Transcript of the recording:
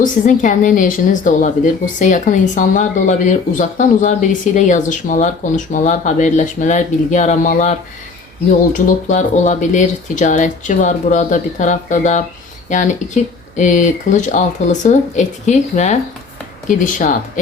Bu sizin kendi enerjiniz de olabilir. Bu size yakın insanlar da olabilir. Uzaktan uzağa birisiyle yazışmalar, konuşmalar, haberleşmeler, bilgi aramalar, yolculuklar olabilir. Ticaretçi var burada bir tarafta da. Yani iki kılıç altılısı etki ve gidişat.